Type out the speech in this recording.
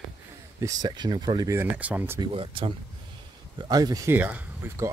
This section will probably be the next one to be worked on. But over here, we've got